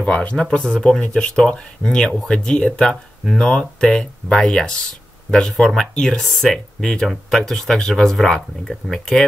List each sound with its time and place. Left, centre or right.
0.0 s speech: left; by 9.0 s centre